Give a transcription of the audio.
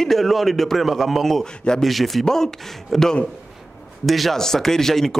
De loin ni de près makambo yango ya BGFI Bank. Donc déjà, ça crée déjà une.